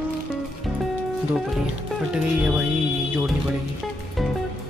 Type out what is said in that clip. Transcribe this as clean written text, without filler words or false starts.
दो पड़ी है, फट गई है भाई, जोड़नी पड़ेगी।